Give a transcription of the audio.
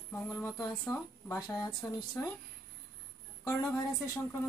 মঙ্গল মতো আছো, বাসায় আছো নিশ্চয়ই। করোনা ভাইরাসের সংক্রমণ।